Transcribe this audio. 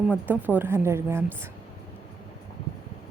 మొత్తం 400 గ్రామ్స్.